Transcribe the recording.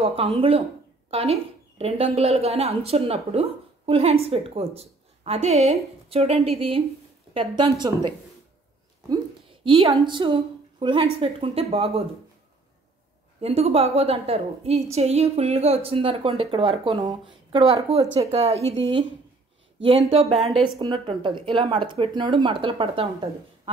ఒక అంగుళం కానీ 2 అంగుళాలు కానీ అంచు ఉన్నప్పుడు ఫుల్ హ్యాండ్స్ పెట్టుకోవచ్చు. అదే చూడండి, ఇది పెద్ద అంచు ఉంది. ఈ అంచు ఫుల్ హ్యాండ్స్ పెట్టుకుంటే బాగోదు. ఎందుకు బాగోదు అంటారు? ఈ చెయ్యి ఫుల్గా వచ్చిందనుకోండి, ఇక్కడ వరకును, ఇక్కడ వరకు వచ్చాక ఇది ఏంతో బ్యాండ్ వేసుకున్నట్టు ఉంటుంది. ఇలా మడత పెట్టినోడు మడతలు పడతా ఉంటుంది.